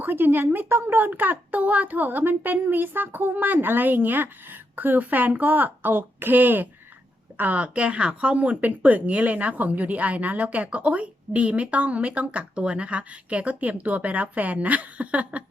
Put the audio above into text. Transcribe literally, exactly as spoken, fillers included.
เขายืนยันไม่ต้องโดนกักตัวเถอะมันเป็นวีซ่าคู่หมั้นอะไรอย่างเงี้ย คือแฟนก็โอเค เอ่อแกหาข้อมูลเป็นปึกงี้เลยนะของ U D I นะ แล้วแกก็โอ๊ยดีไม่ต้องไม่ต้องกักตัวนะคะ แกก็เตรียมตัวไปรับแฟนนะ